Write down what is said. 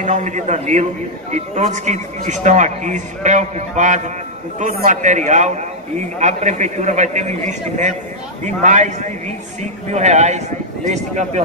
Em nome de Danilo e todos que estão aqui preocupados com todo o material, e a prefeitura vai ter um investimento de mais de 25 mil reais neste campeonato.